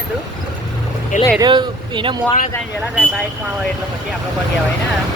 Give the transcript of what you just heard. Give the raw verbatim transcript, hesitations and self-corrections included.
એટલે એને એને મોડા થાય, વહેલા થાય, બાઇકમાં આવે એટલે પછી આપણે કોઈ કહેવાય ને.